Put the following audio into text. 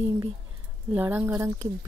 भी लड़ंग अड़ंग के।